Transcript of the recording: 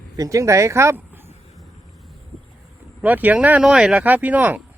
เป็นจังไดครับ รอเถียงหน้าน้อยล่ะครับ พี่น้อง